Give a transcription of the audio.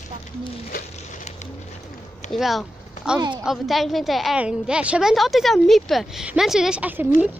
Jawel. Albert Heijn vindt hij eng. Dash, jij bent altijd aan het miepen. Mensen, dit is echt een miep.